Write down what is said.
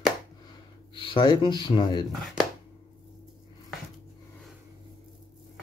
Scheiben schneiden.